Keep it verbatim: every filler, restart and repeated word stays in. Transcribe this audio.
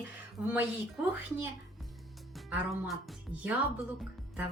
В моїй кухні аромат яблук та